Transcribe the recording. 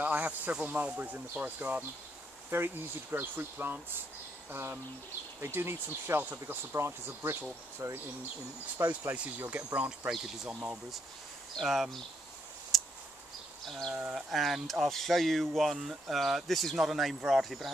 I have several mulberries in the forest garden. Very easy to grow fruit plants. They do need some shelter because the branches are brittle, so in exposed places you'll get branch breakages on mulberries. And I'll show you one. This is not a named variety, but I